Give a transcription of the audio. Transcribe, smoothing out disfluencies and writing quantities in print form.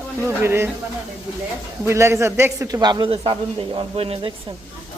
লুবি রে বুঝলা গেছে, দেখছি একটু ভাবলো যে সাবুন দিই আমার বোনে, দেখছেন।